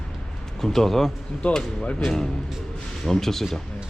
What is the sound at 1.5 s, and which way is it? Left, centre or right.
Speech, left.